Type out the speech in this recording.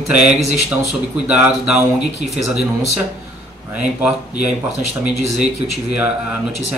Entregues, estão sob cuidado da ONG que fez a denúncia. E é importante também dizer que eu tive a notícia.